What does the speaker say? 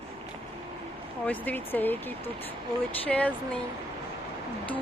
Ось дивіться, який тут величезний.